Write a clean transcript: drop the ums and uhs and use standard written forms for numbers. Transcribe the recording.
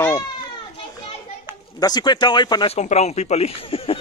Dá cinquentão aí pra nós comprar um pipa ali.